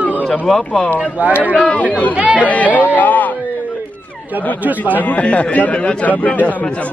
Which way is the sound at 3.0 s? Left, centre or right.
Left.